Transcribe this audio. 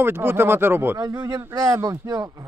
Будете мати роботу. А людям треба все.